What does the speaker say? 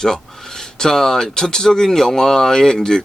자, 전체적인 영화의 이제